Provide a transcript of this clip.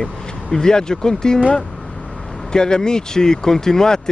Il viaggio continua, cari amici, continuate.